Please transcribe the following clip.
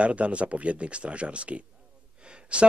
Dardan, zapovjednik stražarski.